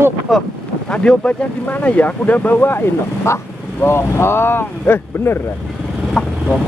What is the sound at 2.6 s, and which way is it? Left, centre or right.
Speech, left.